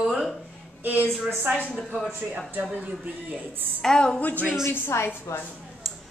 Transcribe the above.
Is reciting the poetry of W.B. Yeats. Oh, would you recite one?